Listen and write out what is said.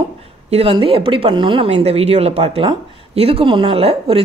இது வந்து எப்படி பண்ணணும்னு நம்ம இந்த வீடியோவில் பார்க்கலாம். இதுக்கு முன்னால் ஒரு